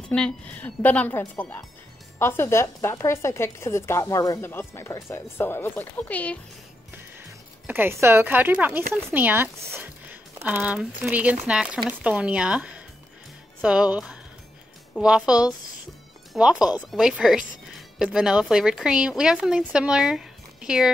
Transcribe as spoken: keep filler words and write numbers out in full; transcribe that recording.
In it, but on principle, no. Also, that, that purse I picked because it's got more room than most of my purses. So I was like, okay. Okay, so Kadri brought me some snacks. Um, some vegan snacks from Estonia. So waffles, waffles, wafers with vanilla flavored cream. We have something similar here.